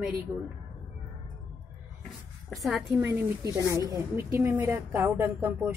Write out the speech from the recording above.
Marigold. और साथ ही मैंने मिट्टी बनाई है। मिट्टी में मेरा cow dung compost.